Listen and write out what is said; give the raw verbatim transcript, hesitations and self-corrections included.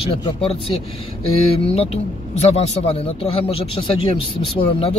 Proporcje, no tu zaawansowany, no trochę może przesadziłem z tym słowem.